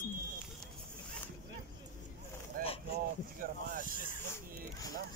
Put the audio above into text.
Добре, то тигър мая 6 пъти голям.